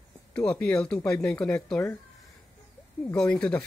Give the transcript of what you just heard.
to a PL259 connector going to the